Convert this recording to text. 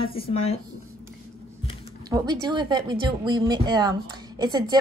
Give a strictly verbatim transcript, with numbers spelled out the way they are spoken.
This is my What we do with it, we do, we, um, it's a dip.